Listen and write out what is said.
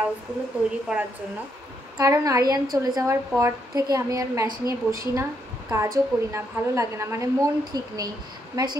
ব্লাউজগুলো তৈরি করার জন্য। কারণ আরিয়ান চলে যাওয়ার পর থেকে আমি আর মেশিনে বসি না, কাজও করি না, ভালো লাগে না, মানে মন ঠিক নেই। মেশিন।